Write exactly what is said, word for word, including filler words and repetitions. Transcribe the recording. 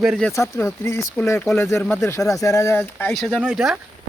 যে ছাত্রছাত্রী স্কুলে, কলেজের, মাদ্রাসার আছে, এরা আইসা যেন এটা।